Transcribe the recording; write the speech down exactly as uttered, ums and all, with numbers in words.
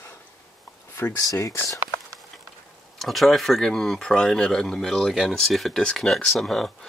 Frig's sakes. I'll try friggin' prying it in the middle again and see if it disconnects somehow.